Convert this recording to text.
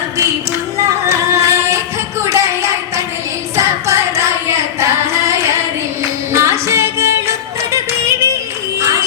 ഹബീബുള്ള. മേഘക്കുടയായി തണലിൽ സഫറായ തഹയറിൽ. ആശകളൊത്തത് ബീവി.